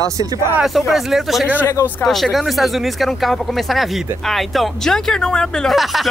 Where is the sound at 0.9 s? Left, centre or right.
Centre.